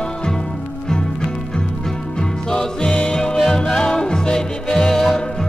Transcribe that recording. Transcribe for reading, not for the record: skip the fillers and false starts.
Sozinho eu não sei viver.